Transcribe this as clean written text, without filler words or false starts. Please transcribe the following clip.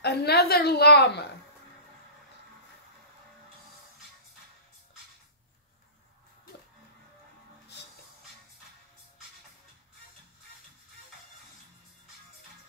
Another llama.